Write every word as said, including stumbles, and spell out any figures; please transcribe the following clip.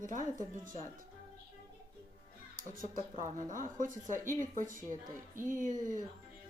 Виділяєте бюджет. От щоб так правильно, да? Хочеться і відпочити, і.